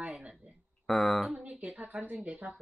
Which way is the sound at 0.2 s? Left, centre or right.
Right.